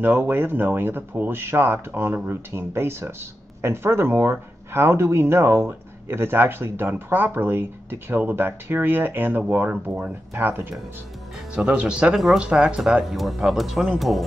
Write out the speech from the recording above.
No way of knowing if the pool is shocked on a routine basis. And furthermore, how do we know if it's actually done properly to kill the bacteria and the waterborne pathogens? So those are 7 gross facts about your public swimming pool.